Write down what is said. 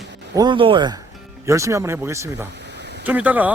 오늘도 열심히 한번 해보겠습니다. 좀 이따가.